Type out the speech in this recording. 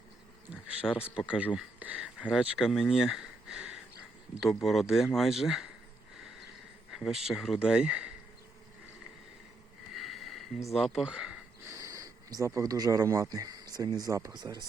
Так, ще раз покажу. Гречка мені до бороди майже, вище грудей. Запах дуже ароматний. Сильний запах зараз.